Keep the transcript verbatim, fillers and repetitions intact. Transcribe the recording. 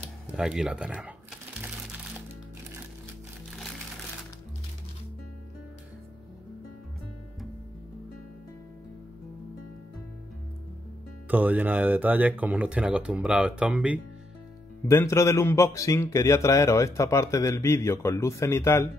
Aquí la tenemos. Todo lleno de detalles, como nos tiene acostumbrado Stomvi. Dentro del unboxing quería traeros esta parte del vídeo con luz cenital.